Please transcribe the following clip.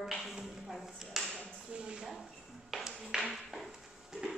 Working quite soon on that.